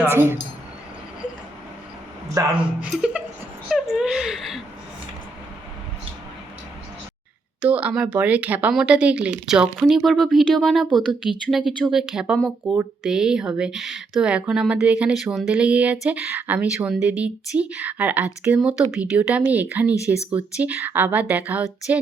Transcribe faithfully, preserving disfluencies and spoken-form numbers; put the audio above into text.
দারুণ। তো আমার বরের খ্যাপামোটা দেখলে যখনই বলবো ভিডিও বানাবো, তো কিছু না কিছু ওকে খ্যাপামো করতেই হবে। তো এখন আমাদের এখানে সন্ধে লেগে গেছে, আমি সন্ধে দিচ্ছি। আর আজকের মতো ভিডিওটা আমি এখানেই শেষ করছি। আবার দেখা হচ্ছে।